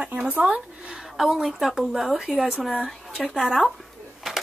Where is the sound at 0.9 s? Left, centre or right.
Centre.